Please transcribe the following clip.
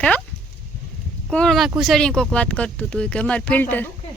કોણમાં કુસળી કોક વાત કરતું હતું કે અમારે ફિલ્ટર.